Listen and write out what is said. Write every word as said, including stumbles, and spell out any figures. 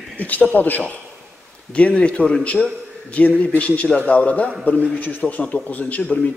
Ikkita podshoh, Genrix to'rtinchi, Genrix beshinchilar davrida bir ming uch yuz to'qson to'qqizinchi, bir ming.